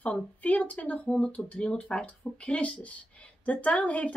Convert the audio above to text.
Van 2400 tot 350 voor Christus. De taal heeft